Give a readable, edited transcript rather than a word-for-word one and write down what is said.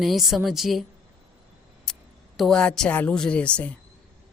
નહીં સમજીએ તો આ ચાલુ જ રહેશે.